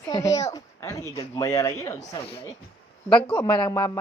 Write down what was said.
Ay, lagi gagmaya lagi. Unsa ba eh? Dagko man ang mama.